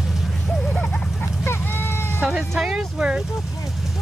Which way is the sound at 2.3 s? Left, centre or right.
Centre.